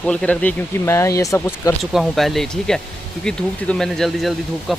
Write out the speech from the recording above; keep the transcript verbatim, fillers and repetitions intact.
खोल के रख दिया क्योंकि मैं ये सब कुछ कर चुका हूँ पहले ही, ठीक है। क्योंकि धूप थी तो मैंने जल्दी जल्दी धूप का।